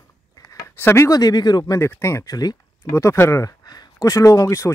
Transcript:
सभी को देवी के रूप में देखते हैं एक्चुअली, वो तो फिर कुछ लोगों की सोच।